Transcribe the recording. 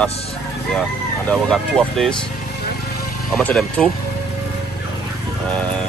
Yeah, and then we got two of these. How much of them? Two?